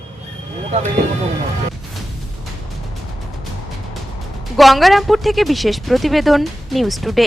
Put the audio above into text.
গঙ্গারামপুর থেকে বিশেষ প্রতিবেদন, নিউজ টুডে।